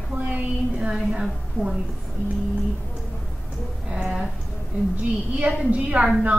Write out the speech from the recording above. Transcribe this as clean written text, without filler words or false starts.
Plane, and I have points E, F, and G. E, F, and G are not.